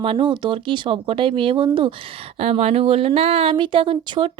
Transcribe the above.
মানু, তোর কি সবকটাই মেয়ে বন্ধু? মানু বললো, না, আমি তো এখন ছোট।